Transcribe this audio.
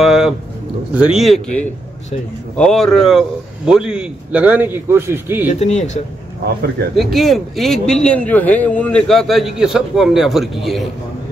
ज़रिए के और बोली लगाने की कोशिश की। कितनी है सर? ऑफर क्या है? देखिए, 1 बिलियन जो है उन्होंने कहा था जी कि सबको हमने ऑफर किए हैं।